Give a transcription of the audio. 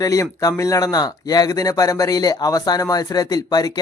ഓസ്ട്രേലിയയും തമ്മിൽ നടന്ന ഏകദിന പരമ്പരയിലെ അവസാന മത്സരത്തിൽ.